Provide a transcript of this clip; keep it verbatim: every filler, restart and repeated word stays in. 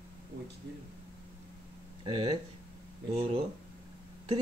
O iki değil mi? Evet. Beş. Doğru.